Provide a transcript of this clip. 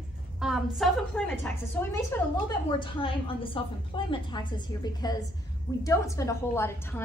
Self-employment taxes. So we may spend a little bit more time on the self-employment taxes here because we don't spend a whole lot of time.